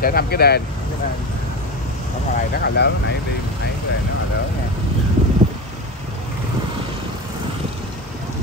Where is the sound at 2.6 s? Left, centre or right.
Left.